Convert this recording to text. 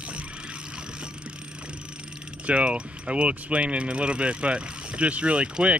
So I will explain in a little bit, but just really quick.